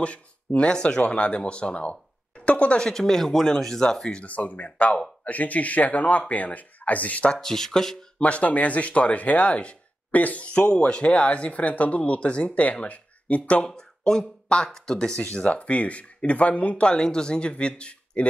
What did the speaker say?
Nessa jornada emocional. Então, quando a gente mergulha nos desafios da saúde mental, a gente enxerga não apenas as estatísticas, mas também as histórias reais, pessoas reais enfrentando lutas internas. Então, o impacto desses desafios, ele vai muito além dos indivíduos. Ele